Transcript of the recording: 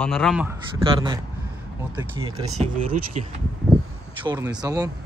Панорама шикарная. Вот такие красивые ручки. Черный салон.